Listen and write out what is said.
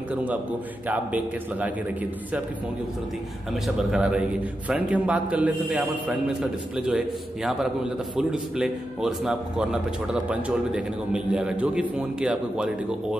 करूंगा आपको कि आप बैक केस लगा के रखिए, तो उससे आपकी फ़ोन की खूबसूरती हमेशा बरकरार रहेगी। फ्रंट की हम बात कर लेते हैं तो यहाँ पर फ्रंट में इसका डिस्प्ले जो है यहाँ पर आपको मिल जाता है फुल डिस्प्ले और इसमें आपको कॉर्नर पर छोटा सा पंच होल भी देखने को मिल जाएगा, जो कि फ़ोन की आपकी क्वालिटी को और।